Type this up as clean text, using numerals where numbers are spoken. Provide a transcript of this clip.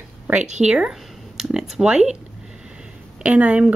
right here, and it's white. And I'm